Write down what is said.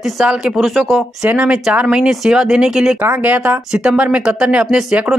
साल के पुरुषों को सेना में 4 महीने सेवा देने के लिए कहा गया था। सितंबर में कतर ने अपने सैकड़ों।